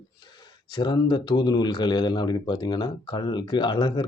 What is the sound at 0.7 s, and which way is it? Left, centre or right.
Speech, centre.